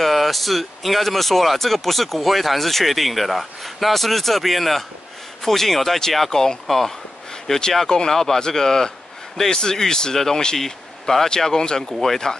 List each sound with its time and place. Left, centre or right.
0.0 s speech: centre